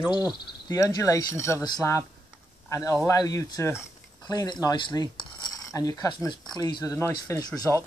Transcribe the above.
All the undulations of the slab, and it'll allow you to clean it nicely, and your customers pleased with a nice finished result.